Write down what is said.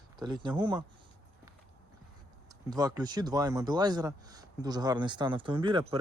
Та літня гума. Два ключі, два іммобілайзера. Дуже гарний стан автомобіля.